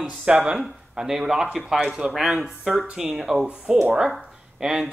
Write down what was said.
7, and they would occupy till around 1304. And